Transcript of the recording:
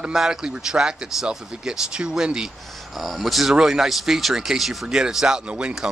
Automatically retract itself if it gets too windy, which is a really nice feature in case you forget it's out and the wind comes.